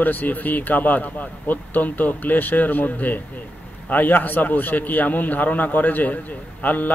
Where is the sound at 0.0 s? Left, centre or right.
Left.